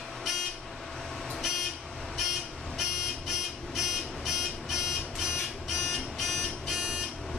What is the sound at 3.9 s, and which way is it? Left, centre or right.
Buzzer, centre.